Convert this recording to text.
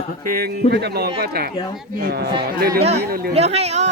เพลงพระจำลองก็จะ เร็วๆนี้เร็วๆ เดี๋ยวให้อ้อ